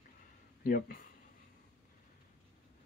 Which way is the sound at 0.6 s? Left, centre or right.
Left.